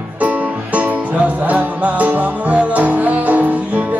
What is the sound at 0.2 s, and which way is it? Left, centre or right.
Music, right.